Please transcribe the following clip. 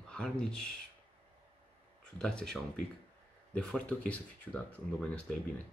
Harnici, ciudați așa un pic. De foarte ok să fii ciudat în domeniul ăsta, e bine.